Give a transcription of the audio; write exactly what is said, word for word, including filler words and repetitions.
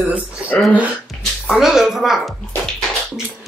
Mm. I know they'll come out.